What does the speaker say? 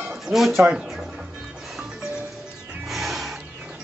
No time.